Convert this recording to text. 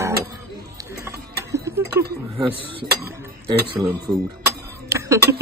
That's excellent food.